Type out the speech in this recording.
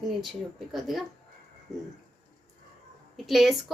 నుంచి చూపి కొద్దిగా ఇట్లా వేసుకో.